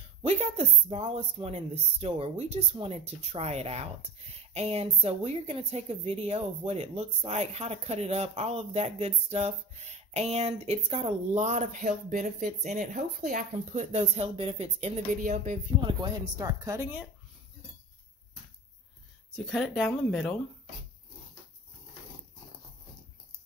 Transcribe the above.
We got the smallest one in the store. We just wanted to try it out. And so we are going to take a video of what it looks like, how to cut it up, all of that good stuff. And it's got a lot of health benefits in it. Hopefully I can put those health benefits in the video, but if you want to go ahead and start cutting it. So you cut it down the middle.